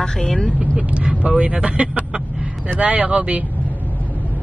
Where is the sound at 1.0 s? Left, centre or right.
Right.